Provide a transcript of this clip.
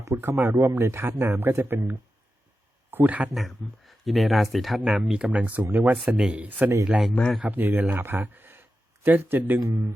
พุธเข้ามาร่วมในธาตุน้ำก็จะเป็น คู่ธาตุน้ำอยู่ในราศีธาตุน้ำมีกำลังสูงเรียกว่าเสน่ห์เสน่ห์แรงมากครับในเรือนลาภะ จะดึง